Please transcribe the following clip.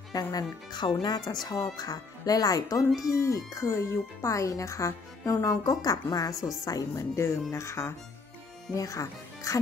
ดังนั้นเขาน่าจะชอบค่ะ หลายๆต้นที่เคยยุบไปนะคะ น้องๆก็กลับมาสดใสเหมือนเดิมนะคะ เนี่ยค่ะ